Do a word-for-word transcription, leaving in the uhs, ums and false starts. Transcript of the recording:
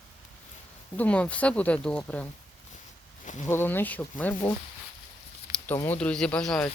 Думаю, все буде добре. Головне, щоб мир був. Тому, друзі, бажаю.